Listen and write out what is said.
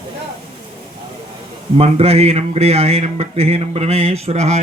మంత్రహీనం క్రియాహీనం భక్తిహీనం పరమేశ్వరః.